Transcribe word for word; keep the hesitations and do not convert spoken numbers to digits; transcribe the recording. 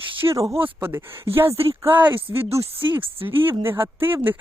Щиро, Господи, я зрікаюсь від усіх слів негативних.